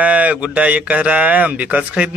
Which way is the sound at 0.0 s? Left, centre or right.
Right.